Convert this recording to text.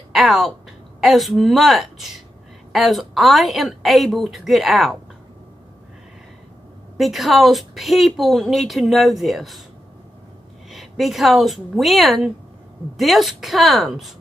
Out as much as I am able to get out, because people need to know this. Because when this comes,